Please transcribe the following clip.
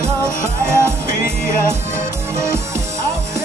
Feiern wir.